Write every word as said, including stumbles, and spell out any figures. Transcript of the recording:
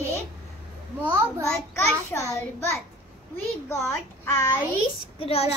मोहब्बत का शरबत. We got ice crush.